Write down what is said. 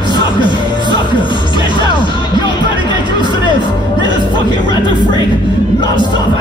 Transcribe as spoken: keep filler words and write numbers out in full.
Sucker, sucker, get down. You better get used to this. This is fucking Red the Freak. Non-stop.